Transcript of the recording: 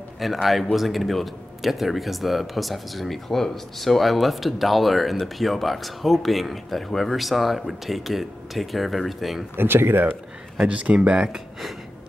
And I wasn't gonna be able to get there because the post office was gonna be closed. So I left $1 in the P.O. box, hoping that whoever saw it would take it, take care of everything. And check it out. I just came back.